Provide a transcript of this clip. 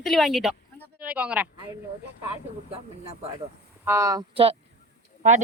நெத்திலி வாங்கிட்டோம். வாங்குறேன். 500 காசு கொடுக்காம என்ன பாடும்? ஆ சரி.